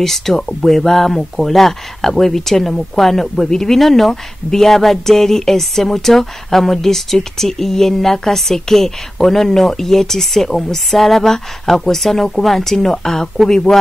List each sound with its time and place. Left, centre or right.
0.0 s speech: centre